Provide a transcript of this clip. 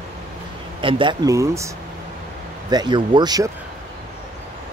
And that means that your worship